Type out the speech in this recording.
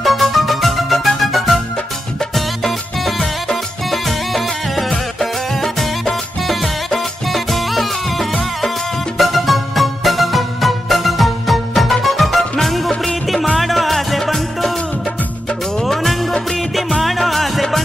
ನಂಗೂ ಪ್ರೀತಿ ಮಾಡೋ ಆಸೆ ಬಂತು, ಓ ನಂಗೂ ಪ್ರೀತಿ ಮಾಡೋ ಆಸೆ.